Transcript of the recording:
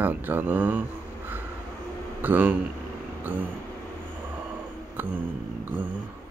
한자는 금, 금, 금, 금.